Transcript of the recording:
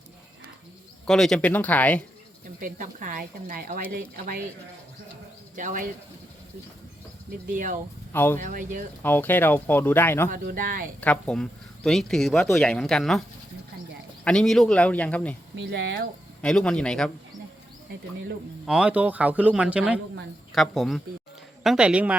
ก็เลยจำเป็นต้องขาย จำเป็นต้องขายจำหน่ายเอาไว้เลยเอาไว้ จะเอาไว้นิดเดียว เอา ไม่เอาไว้เยอะ เอาแค่เราพอดูได้เนาะ พอดูได้ ครับผม ตัวนี้ถือว่าตัวใหญ่เหมือนกันเนาะ นี่พันธุ์ใหญ่ อันนี้มีลูกแล้วหรือยังครับนี่ มีแล้ว ไหนลูกมันอยู่ไหนครับ ไอ้ตัวนี้ลูกมัน อ๋อตัวขาวคือลูกมันใช่ไหม ลูกมัน ครับผม ตั้งแต่เลี้ยงมา